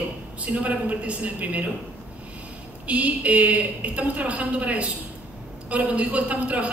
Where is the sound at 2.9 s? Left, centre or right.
Right.